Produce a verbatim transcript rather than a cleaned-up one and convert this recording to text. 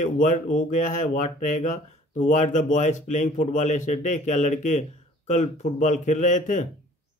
वर हो गया है, वाट रहेगा। तो were the boys playing football yesterday? क्या लड़के कल फुटबॉल खेल रहे थे?